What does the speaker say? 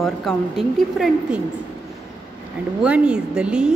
Counting different things. And one is the least.